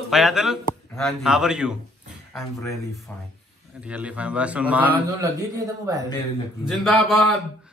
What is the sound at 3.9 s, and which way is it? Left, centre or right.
A man's voice, centre.